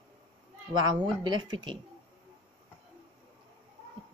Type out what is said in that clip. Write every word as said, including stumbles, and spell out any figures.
وعمود بلفتين.